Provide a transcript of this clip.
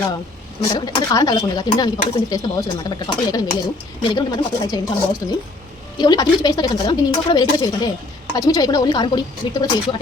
ఏమంటారు అంటే కారం తగలకుండా తినడానికి పప్పుల పిండి చేస్తే బాగుంటుంది అనమాట. బట్ పప్పులు లేక నేను వేయలేదు. మీ దగ్గర ఉంటే మాత్రం పప్పులు ట్రై చేయండి, చాలా బాగుంది. ఇది ఓన్లీ పచ్చిమిర్చి పేస్ట్ చేసాం కదా, దీన్ని ఇంకా కూడా వెరైటీగా చేయొచ్చు. అంటే పచ్చిమిర్చి వేయకుండా ఓన్లీ కారం పొడి వీటితో కూడా చేయొచ్చు.